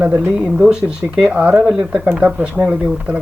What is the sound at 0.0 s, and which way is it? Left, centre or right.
Speech, right.